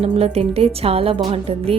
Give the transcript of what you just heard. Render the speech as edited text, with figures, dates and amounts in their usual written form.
అన్నంలో తింటే చాలా బాగుంటుంది.